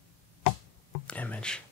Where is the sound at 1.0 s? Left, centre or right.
Centre.